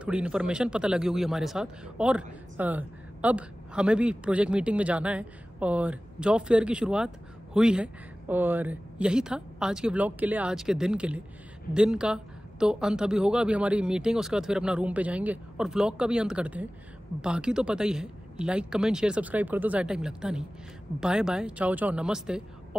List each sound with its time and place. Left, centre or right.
0.0 s speech: centre